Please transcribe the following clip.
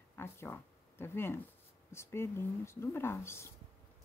Aqui, ó, tá vendo? Os pelinhos do braço.